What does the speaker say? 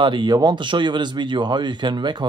I want to show you with this video how you can record.